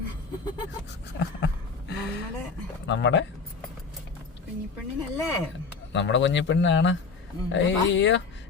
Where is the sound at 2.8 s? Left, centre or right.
Left.